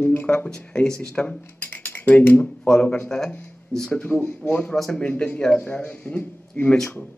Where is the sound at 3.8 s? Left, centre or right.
Left.